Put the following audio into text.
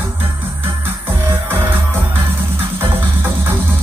(no speech)